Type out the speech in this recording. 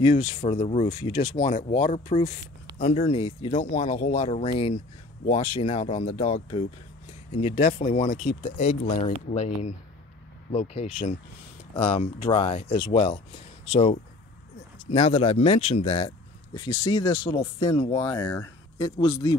Use for the roof. You just want it waterproof underneath. You don't want a whole lot of rain washing out on the dog poop. And you definitely want to keep the egg laying location dry as well. So now that I've mentioned that, if you see this little thin wire, it was the